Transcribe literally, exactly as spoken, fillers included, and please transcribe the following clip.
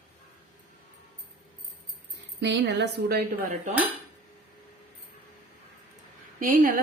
நெய் நல்லா சூடாயிட்டு வரட்டும். நெய் நல்லா